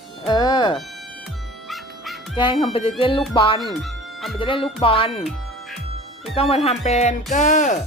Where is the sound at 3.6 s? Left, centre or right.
Centre.